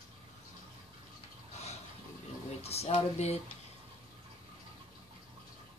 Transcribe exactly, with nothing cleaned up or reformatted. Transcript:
I'm gonna wait this out a bit.